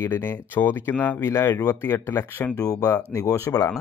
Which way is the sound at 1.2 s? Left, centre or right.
Left.